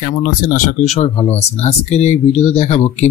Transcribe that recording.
কেমন আছেন? আশা করি সবাই ভালো আছেন। আজকের এই ভিডিওতে দেখাবো।